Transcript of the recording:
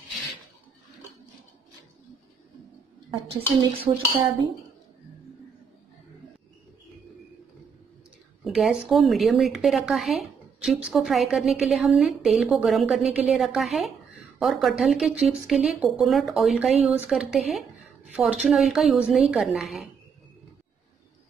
अच्छे से मिक्स हो चुका है। अभी गैस को मीडियम हीट पे रखा है। चिप्स को फ्राई करने के लिए हमने तेल को गर्म करने के लिए रखा है और कटहल के चिप्स के लिए कोकोनट ऑयल का ही यूज करते हैं, फॉर्चून ऑयल का यूज नहीं करना है।